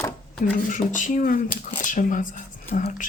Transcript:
Już wrzuciłam, tylko trzeba zaznaczyć.